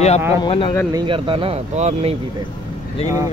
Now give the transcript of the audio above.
ये आपका मन अगर नहीं करता ना तो आप नहीं पीते, लेकिन।